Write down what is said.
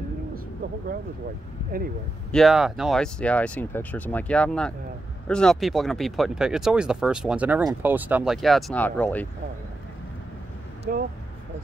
The whole ground was white. Anyway. Yeah, no, I seen pictures. I'm like, yeah, I'm not. Yeah. There's enough people going to be putting pictures. It's always the first ones, and everyone posts. I'm like, yeah, it's not really. Oh, yeah. No.